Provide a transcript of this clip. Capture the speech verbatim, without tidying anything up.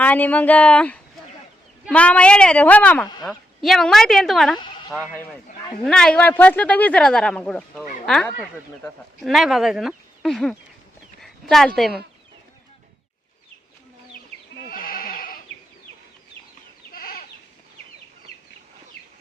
आणि मग अं, मामा येडे होते होय मामा? हा? ये मग माहिती आहे ना तुम्हाला? हा, हाय माहिती. नाही बाय, फसलं तर विचारा जरा मग कुठं. हो. हा? नाही फसत मी तसा. नाही फसायचं ना? चालतंय मग.